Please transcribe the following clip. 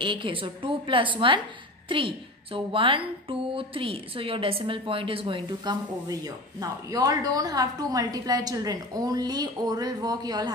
एक है. So 2 plus 1, 3. So 1, 2, 3. So your decimal point is going to come over here. Now you all don't have to multiply, children. Only oral work you all